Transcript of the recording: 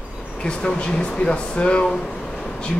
Questão de respiração, de